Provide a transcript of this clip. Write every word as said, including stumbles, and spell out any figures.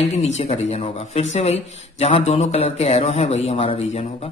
के नीचे का रीजन होगा। फिर से वही जहां दोनों कलर के एरो हैं वही हमारा रीजन होगा।